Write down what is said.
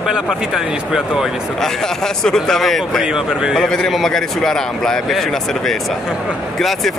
Bella partita negli spogliatoi, visto che assolutamente. Un po' prima per vedere. Ma lo vedremo magari sulla Rambla, berci una cerveza. Grazie.